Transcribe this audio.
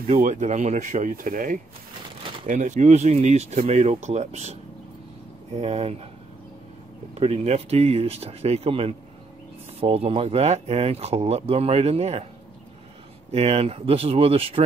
Do it that I'm going to show you today, and it's using these tomato clips, and they're pretty nifty. You just take them and fold them like that and clip them right in there. And this is where the string